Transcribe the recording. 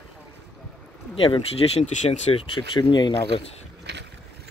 Nie wiem, czy 10 tysięcy, czy mniej nawet.